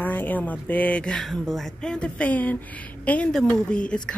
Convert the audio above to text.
I am a big Black Panther fan, and the movie is coming.